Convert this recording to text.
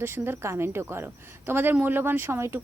সুন্দর কমেন্টও করো। তোমাদের মূল্যবান সময়টুকু।